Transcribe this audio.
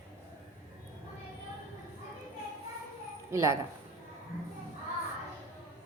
ఇలాగా.